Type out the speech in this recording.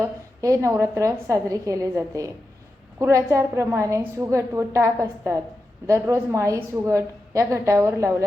हे नवरात्र साजरे केले जाते. कुलाचारप्रमाणे सुघट व टाक असतात. दररोज माळी सुघट या घटावर लावल्या.